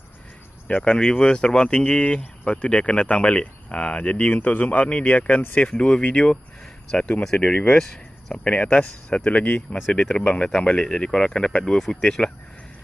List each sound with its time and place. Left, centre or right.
0.8 s speech: left
5.7 s speech: centre
7.3 s speech: left
8.5 s speech: left
9.9 s speech: centre